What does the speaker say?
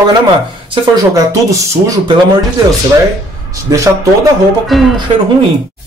Na máquina. Se for jogar tudo sujo, pelo amor de Deus, você vai deixar toda a roupa com um cheiro ruim.